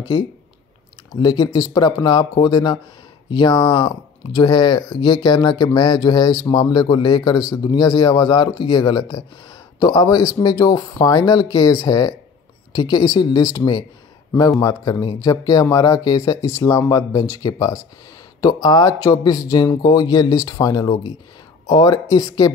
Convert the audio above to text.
की, लेकिन इस पर अपना आप खो देना या जो है ये कहना कि मैं जो है इस मामले को लेकर इस दुनिया से आवाज़ार हूँ, तो ये गलत है। तो अब इसमें जो फाइनल केस है, ठीक है, इसी लिस्ट में मैं बात करनी, जबकि हमारा केस है इस्लामाबाद बेंच के पास। तो आज 24 जून को ये लिस्ट फाइनल होगी और इसके।